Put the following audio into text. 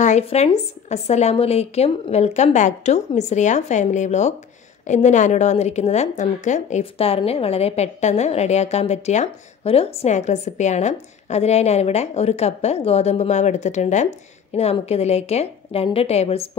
Hi friends, അസ്സലാമു അലൈക്കും. Welcome back to Misriya family vlog. ഇന്ന് ഞാനിവിടെ വന്നിരിക്കുന്നത് നമുക്ക് ഇഫ്താറിന് വളരെ പെട്ടെന്ന് റെഡിയാക്കാൻ പറ്റിയ ഒരു സ്നാക്ക് റെസിപ്പിയാണ്. അതിനായി ഞാനിവിടെ ഒരു കപ്പ് ഗോതമ്പ് മാവ് എടുത്തിട്ടുണ്ട്. ഇനി നമുക്കിതിലേക്ക് 2 ടേബിൾ സ്പൂൺ